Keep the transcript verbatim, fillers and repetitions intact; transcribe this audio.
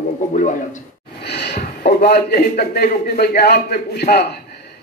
को बुलवाया था। और बात यहीं तक नहीं रुकी, बल्कि आपने पूछा।